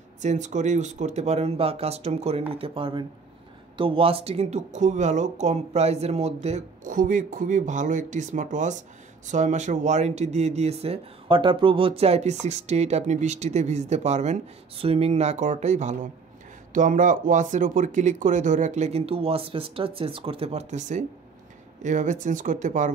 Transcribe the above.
Change করে use করতে পারবেন বা কাস্টম করে নিতে পারবেন। তো ওয়াচটি কিন্তু খুবই ভালো, কম প্রাইসের মধ্যে খুবই খুবই ভালো একটি স্মার্ট ওয়াচ। 6 মাসের ওয়ারেন্টি দিয়ে দিয়েছে। ওয়াটারপ্রুফ হচ্ছে IP68, আপনি বৃষ্টিতে ভিজতে পারবেন, সুইমিং না করাটাই ভালো। তো আমরা ওয়াচের ওপর ক্লিক করে ধরে রাখলে কিন্তু ওয়াচ ফেসটা চেঞ্জ করতে পারতেছি, এভাবে চেঞ্জ করতে পারবো।